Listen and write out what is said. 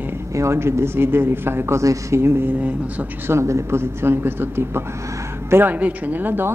e oggi desideri fare cose simili, non so, ci sono delle posizioni di questo tipo. Però invece nella donna